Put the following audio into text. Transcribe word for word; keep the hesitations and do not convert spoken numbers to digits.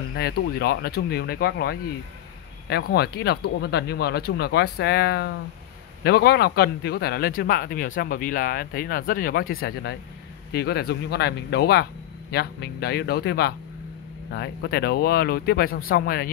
Hay là tụ gì đó. Nói chung thì hôm nay các bác nói thì em không hỏi kỹ là tụ phân tần, nhưng mà nói chung là các bác sẽ, nếu mà các bác nào cần thì có thể là lên trên mạng tìm hiểu xem, bởi vì là em thấy là rất là nhiều bác chia sẻ trên đấy. Thì có thể dùng những con này mình đấu vào nhá, mình đấy đấu thêm vào. Đấy, có thể đấu nối tiếp hay song song hay là như.